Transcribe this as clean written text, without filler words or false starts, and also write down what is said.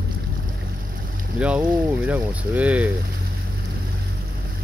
Mirá, mirá cómo se ve.